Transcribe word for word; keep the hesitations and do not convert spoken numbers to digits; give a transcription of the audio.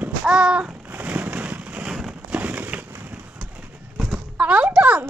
Og Audon.